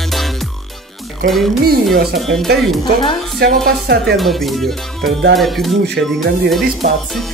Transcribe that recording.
Con il mio sapiente aiuto siamo passati al mobilio. Per dare più luce ed ingrandire gli spazi.